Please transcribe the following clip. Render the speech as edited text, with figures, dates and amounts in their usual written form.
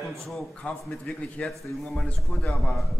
Und so, Kampf mit wirklich Herz. Der junge Mann ist Kurde, aber.